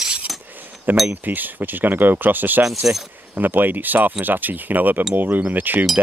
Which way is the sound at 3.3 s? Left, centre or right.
Right.